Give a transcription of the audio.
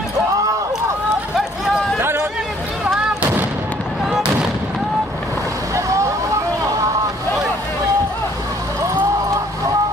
Der har.